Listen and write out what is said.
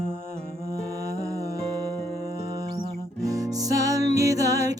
Sen gider.